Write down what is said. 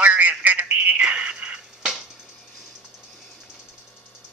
Area is going to be.